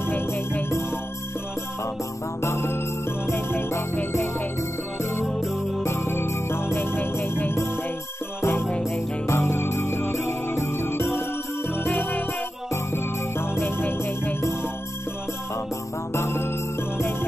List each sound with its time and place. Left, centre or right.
0.0 s music: left
2.4 s music: left
5.9 s music: left
8.6 s music: centre
9.3 s jingle bell: left
11.7 s music: left
16.1 s music: left